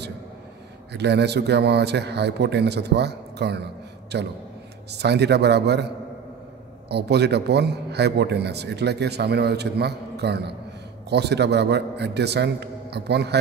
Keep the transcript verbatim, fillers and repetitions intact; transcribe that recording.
છે, એટલે એને શું કહેવામાં આવે છે? હાઇપોટેનસ અથવા કર્ણ. ચલો, સાઇન થીટા બરાબર ઓપોઝિટ અપોન હાઇપોટેનસ, એટલે કે સામેની બાજુ છેદમાં કર્ણ. કોસ થીટા બરાબર એડજસન્ટ અપોન.